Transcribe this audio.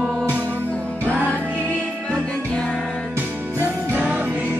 Kung bakit ba ganyan? Damdamin.